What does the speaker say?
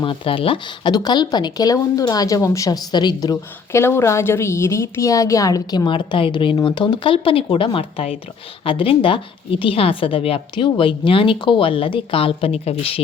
ಮಾತ್ರ ಅಲ್ಲ, ಅದು ಕಲ್ಪನೆ. ಕೆಲವೊಂದು ರಾಜವಂಶಸ್ಥರು ಇದ್ದರು, ಕೆಲವು ರಾಜರು ಈ ರೀತಿಯಾಗಿ ಆಳ್ವಿಕೆ ಮಾಡ್ತಾಯಿದ್ರು ಎನ್ನುವಂಥ ಒಂದು ಕಲ್ಪನೆ ಕೂಡ ಮಾಡ್ತಾಯಿದ್ರು. ಅದರಿಂದ ಇತಿಹಾಸದ ವ್ಯಾಪ್ತಿಯು ವೈಜ್ಞಾನಿಕವೂ ಅಲ್ಲದೆ ಕಾಲ್ಪನಿಕ ವಿಷಯ.